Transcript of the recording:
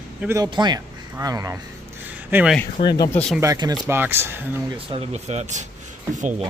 Maybe they'll plant. I don't know. Anyway, we're gonna dump this one back in its box and then we'll get started with that full one.